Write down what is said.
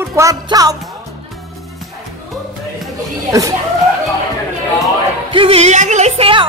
Quan trọng. Cái gì anh lấy xe?